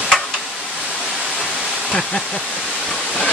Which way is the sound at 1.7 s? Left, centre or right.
Left.